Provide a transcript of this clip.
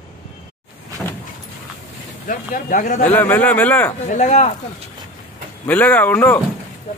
మెల్ల మెల్ల మెల్ల మెల్లగా మెల్లగా ఉండు.